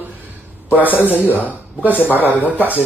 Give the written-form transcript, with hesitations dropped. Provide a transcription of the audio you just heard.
Perasaan saya, bukan saya marah dengan kak saya.